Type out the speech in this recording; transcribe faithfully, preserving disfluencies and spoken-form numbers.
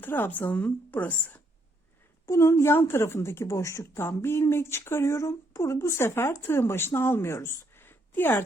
Trabzanın burası. Bunun yan tarafındaki boşluktan bir ilmek çıkarıyorum. Bu, bu sefer tığın başına almıyoruz. Diğer